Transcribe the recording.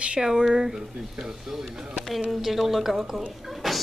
Shower, and it'll look all cool.